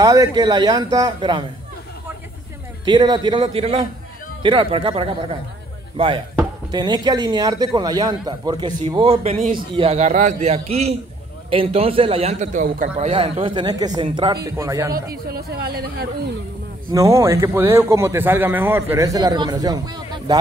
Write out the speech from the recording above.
Sabe que la llanta, espérame. Tírala, tírala, tírala. Tírala para acá, para acá, para acá. Vaya. Tenés que alinearte con la llanta, porque si vos venís y agarrás de aquí, entonces la llanta te va a buscar para allá. Entonces tenés que centrarte con la llanta. Y solo se vale dejar uno nomás. No, es que podés como te salga mejor, pero esa es la recomendación.